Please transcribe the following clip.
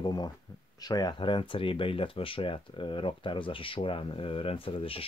A saját rendszerébe, illetve a saját raktározása során, rendszerezése.